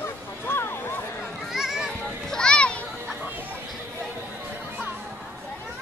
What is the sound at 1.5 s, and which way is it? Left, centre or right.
Children playing, centre.